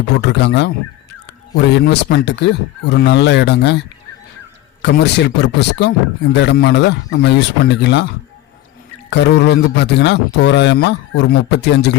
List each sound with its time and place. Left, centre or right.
0.2 s speech: left
4.8 s speech: left
9.0 s speech: left